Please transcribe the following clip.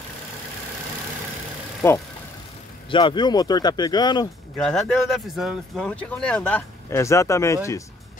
Bom, já viu, o motor tá pegando? Graças a Deus, né, filho? Senão não tinha como nem andar. Exatamente isso.